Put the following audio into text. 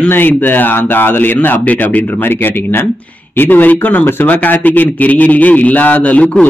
என்ன இந்த அந்த அதுல என்ன அப்டேட் அப்படின்ற மாதிரி கேட்டீங்கன்னா, இது வரைக்கும் நம்ம சிவகார்த்திகேயன் கெரியர்லயே இல்லாத அளவுக்கு.